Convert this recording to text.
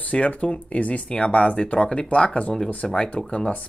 Conserto existem a base de troca de placas, onde você vai trocando as